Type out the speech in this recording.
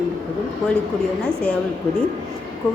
பொருள். கோழிக்கொடின்னா சேவல் கொடி.